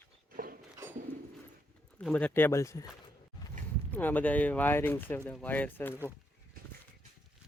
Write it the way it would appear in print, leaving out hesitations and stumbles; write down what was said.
આ બધા ટેબલ છે, આ બધા વાયરિંગ છે, બધા વાયર છે.